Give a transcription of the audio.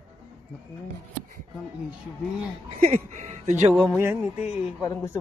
Naku, kang issue, be. Sa jowa mo yan, iti eh. Parang gusto.